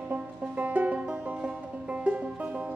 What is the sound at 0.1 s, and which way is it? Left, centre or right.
Music, right.